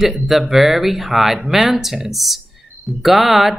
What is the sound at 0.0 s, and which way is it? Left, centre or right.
Speech, centre.